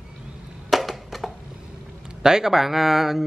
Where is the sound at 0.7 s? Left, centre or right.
Centre.